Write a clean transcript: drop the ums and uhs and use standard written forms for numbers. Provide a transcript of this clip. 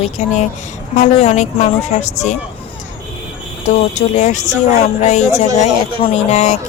এখানে ভালোই অনেক মানুষ আসছে। তো চলে আসছি আমরা এই জায়গায়। এখন ইনায়াকে।